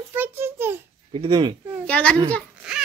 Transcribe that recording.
ପିଟି ଦେମି। ଚାଲ ଗାଧବୁ ଯା।